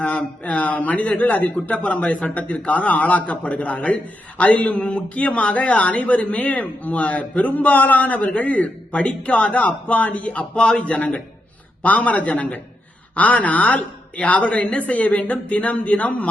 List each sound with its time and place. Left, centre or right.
0.0 s a man's voice: left
10.9 s a man's voice: left